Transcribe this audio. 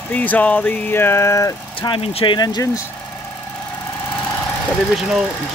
These are the timing chain engines. Got the original